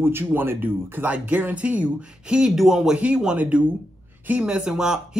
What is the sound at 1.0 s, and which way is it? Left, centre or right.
Speech, right.